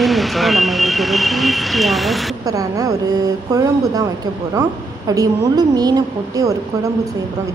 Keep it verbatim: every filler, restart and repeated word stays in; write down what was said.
மீன் வச்சு தான் நம்ம இன்றைக்கி ஒரு டேஸ்டியான சூப்பரான ஒரு குழம்பு தான் வைக்க போகிறோம். அப்படியே முழு மீனை போட்டு ஒரு குழம்பு செய்ய போகிறோம்.